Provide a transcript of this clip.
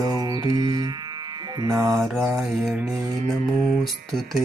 गौरी नारायणे नमोऽस्तु ते।